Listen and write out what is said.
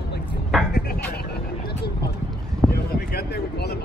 Yeah, when we get there, we call them.